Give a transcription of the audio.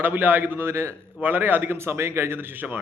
തടവിലാകുന്നതിന് വളരെയധികം സമയം കഴിഞ്ഞതിന് ശേഷമാണ്.